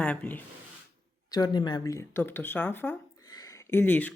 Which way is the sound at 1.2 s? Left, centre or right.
Left.